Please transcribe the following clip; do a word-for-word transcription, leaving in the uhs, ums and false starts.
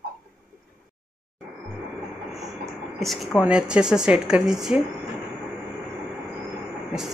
इसके कोने अच्छे से सेट कर दीजिए। इस।